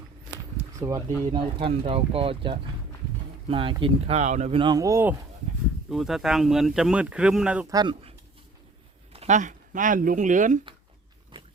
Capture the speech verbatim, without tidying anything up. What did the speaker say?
สวัสดีนะทุกท่านเราก็จะ มากินข้าวนะพี่น้อง โอ้ ดูท่าทางเหมือนจะมืดครึ้มนะทุกท่าน อ่ะมาลุงเหลือน